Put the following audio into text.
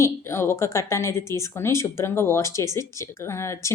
ఒక కట్ట అనేది తీసుకొని శుభ్రంగా వాష్ చేసి చిన్న.